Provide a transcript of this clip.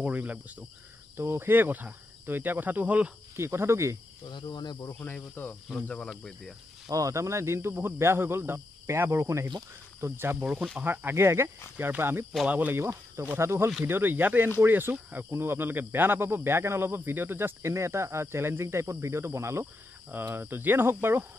কৰোঁ এইবিলাক বস্তু। তো সেয়ে কথা। তো এতিয়া কথাটো হ'ল কি, কথাটো কি? কথাটো মানে বৰষুণ আহিব তো, ঘৰত যাব লাগিব এতিয়া। অঁ, তাৰমানে দিনটো বহুত বেয়া হৈ গ'ল, বেয়া বৰষুণ আহিব। তো যা বৰষুণ অহাৰ আগে আগে ইয়াৰ পৰা আমি পলাব লাগিব। তো কথাটো হ'ল, ভিডিঅ'টো ইয়াতে এণ্ড কৰি আছোঁ আৰু কোনো আপোনালোকে বেয়া নাপাব, বেয়াকৈ নল'ব। ভিডিঅ'টো জাষ্ট এনে এটা চেলেঞ্জিং টাইপত ভিডিঅ'টো বনালোঁ। তো যিয়ে নহওক বাৰু।